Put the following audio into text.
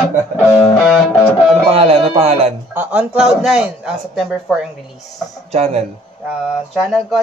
Ano pangalan? Ano pangalan? On Cloud 9, September 4 ang release. Channel. Channel ko,